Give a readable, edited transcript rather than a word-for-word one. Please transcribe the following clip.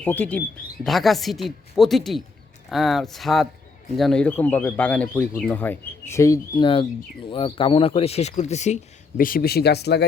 প্রতিটি ঢাকা সিটির প্রতিটি ছাদ যেন এরকমভাবে বাগানে পরিপূর্ণ হয়, সেই কামনা করে শেষ করতেছি। বেশি বেশি গাছ লাগাই।